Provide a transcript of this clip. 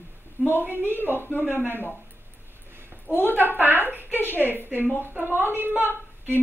Mach ich nie, macht nur mehr mein Mann. Oder Bankgeschäfte macht der Mann immer. Geh.